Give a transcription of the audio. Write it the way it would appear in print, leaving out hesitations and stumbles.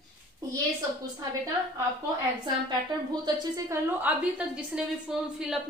ये सब कुछ था बेटा। आपको एग्जाम पैटर्न बहुत अच्छे से कर लो। अभी तक जिसने भी form fill up